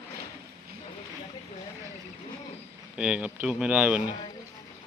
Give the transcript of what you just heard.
เอ้ครับสู้ไม่ได้วันนี้